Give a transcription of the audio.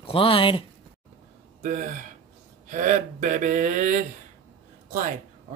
Clyde! Hey, baby. Clyde,